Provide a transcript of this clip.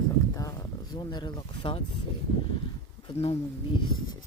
Та зони релаксації в одному місці.